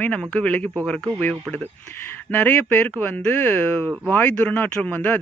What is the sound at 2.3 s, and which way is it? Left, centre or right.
Speech, left.